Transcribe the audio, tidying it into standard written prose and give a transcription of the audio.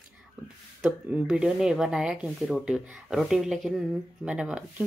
तो वीडियो नहीं बनाया क्योंकि रोटी रोटी लेकिन मैंने।